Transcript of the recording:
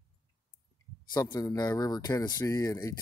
Something in River, Tennessee in